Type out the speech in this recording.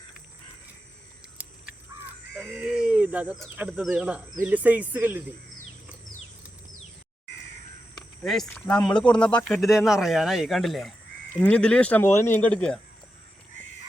അടുത്തത് കണ്ടാ വലിയ സൈസ് കല്ലുതി. നമ്മൾ കൊടുന്ന ബക്കറ്റ് ഇതേ നിറയാനായി കണ്ടില്ലേ. ഇനി ഇതിൽ ഇഷ്ടം പോലെ മീൻ കെടുക്കുക.